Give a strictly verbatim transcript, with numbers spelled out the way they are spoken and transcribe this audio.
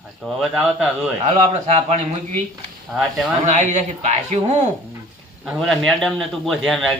હા, તો હવે તો આવતા જ હોય. હાલો, આપણે ચા પાણી મૂકવી. હા, તે વાંધો હમણાં આવી જશે પાછું હું. અને ઓલા મેડમ ને તું બહુ ધ્યાન રાખજે.